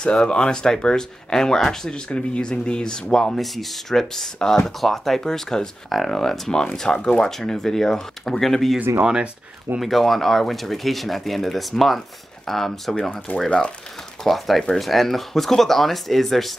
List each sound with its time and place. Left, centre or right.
0.0 s speech: centre
9.0 s speech: centre
9.8 s speech: centre
13.3 s speech: left
14.2 s speech: centre